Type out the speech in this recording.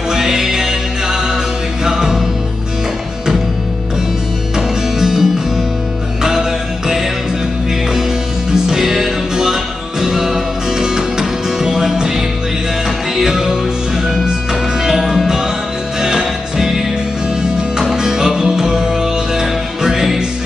Away and not become another nail to pierce the skin of one who loves more deeply than the oceans, more abundant than the tears of a world embracing.